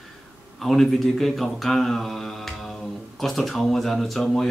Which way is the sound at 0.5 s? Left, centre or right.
Centre.